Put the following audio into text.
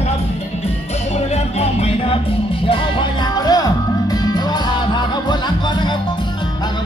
ครับ เพิ่นจะมาเรียนอ้อมใหม่นะครับ เดี๋ยวเฮาคอยย่างเอาเด้อ แต่ว่าถ้าขบวนหลังก่อนนะครับ ถ้าขบ